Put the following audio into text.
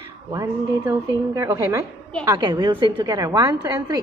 One little finger. โอเคไหม Yeah. Okay, we'll sing together. One, two, and three.